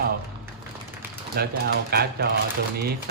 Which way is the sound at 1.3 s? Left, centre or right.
Right.